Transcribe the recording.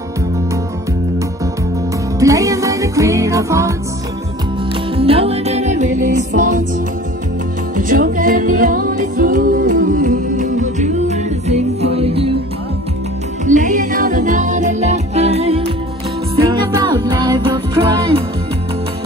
Playing with the Queen of Hearts, knowing that I really smart. The Joker and the only fool will do anything for you. Laying out another line, sing about life of crime.